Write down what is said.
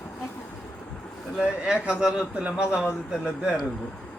তাহলে 1000 তাহলে মাঝামাঝি তাহলে দেড় হইব।